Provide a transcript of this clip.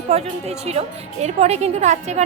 পর্যন্তই ছিল। এরপরে কিন্তু রাত্রেবেলা।